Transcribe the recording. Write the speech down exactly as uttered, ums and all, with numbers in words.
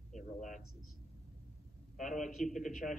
It relaxes. How do I keep the contraction?